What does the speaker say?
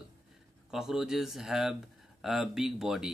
Cockroaches have a big body.